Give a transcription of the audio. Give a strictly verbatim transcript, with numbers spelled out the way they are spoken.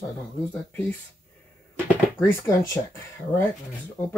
So I don't lose that piece. Grease gun check. All right, let's open.